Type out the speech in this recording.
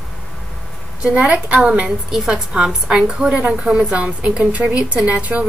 Genetic elements, efflux pumps, are encoded on chromosomes and contribute to natural